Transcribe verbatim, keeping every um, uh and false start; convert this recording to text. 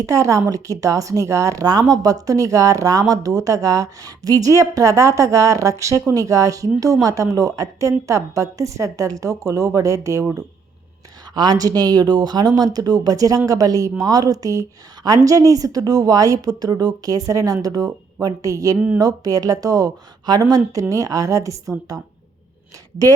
సీతారాములకి దాసునిగా, రామ భక్తునిగా, రామదూతగా, విజయ ప్రదాతగా, రక్షకునిగా హిందూ మతంలో అత్యంత భక్తి శ్రద్ధలతో కొలువబడే దేవుడు. ఆంజనేయుడు, హనుమంతుడు, బజరంగబలి, మారుతి, అంజనీసుతుడు, వాయుపుత్రుడు, కేసరినందుడు వంటి ఎన్నో పేర్లతో హనుమంతుని ఆరాధిస్తుంటాం. దే.